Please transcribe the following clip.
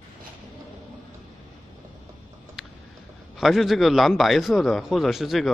还是这个蓝白色的，或者是这个。